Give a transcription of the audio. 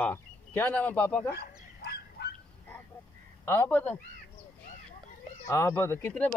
हाँ, क्या नाम है पापा का? आबद। आबद। कितने?